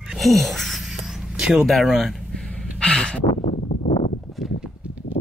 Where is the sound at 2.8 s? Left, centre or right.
Left.